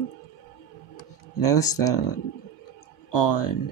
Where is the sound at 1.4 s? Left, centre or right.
Left.